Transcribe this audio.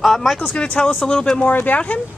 Michael's going to tell us a little bit more about him.